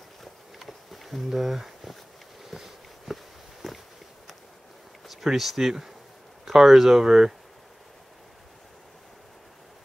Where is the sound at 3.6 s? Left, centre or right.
Centre.